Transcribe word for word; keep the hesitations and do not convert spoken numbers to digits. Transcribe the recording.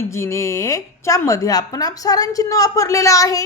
जिने च्या मध्ये आपण अपसारण चिन्ह वापरलेलं आहे.